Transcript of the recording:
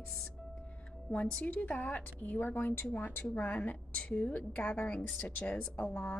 Once you do that, you are going to want to run 2 gathering stitches along.